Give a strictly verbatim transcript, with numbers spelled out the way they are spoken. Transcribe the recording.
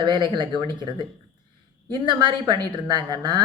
வேலைகளை கவனிக்கிறது, இந்த மாதிரி பண்ணிகிட்டு இருந்தாங்கன்னா.